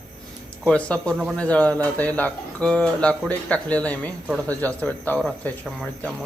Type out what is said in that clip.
कोळसा पूर्णपणे जळाला. आता हे लाकूड एक टाकलेलं आहे मी, थोडासा जास्त वेळ ताव राहतो याच्यामुळे, त्यामुळे.